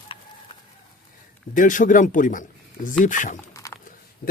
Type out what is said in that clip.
150 গ্রাম পরিমাণ জিপসাম।